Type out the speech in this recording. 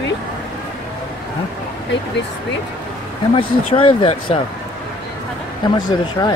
Huh? A little bit sweet. How much is a tray of that, so? How much is it a tray?